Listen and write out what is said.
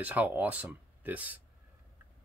How awesome this.